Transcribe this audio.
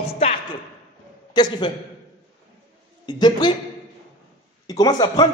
Obstacle. Qu'est-ce qu'il fait? Il déprime. Il commence à prendre